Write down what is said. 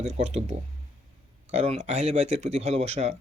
কর্তব্য, কারণ আহলে বাইতের প্রতি ভালোবাসা।